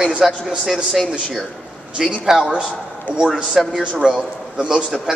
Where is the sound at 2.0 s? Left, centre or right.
Centre.